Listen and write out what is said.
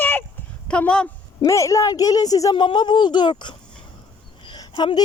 Tamam. Meyler gelin, size mama bulduk. Hem de